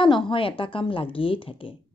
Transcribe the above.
নহয় এটা কাম লাগিয়েই থাকে।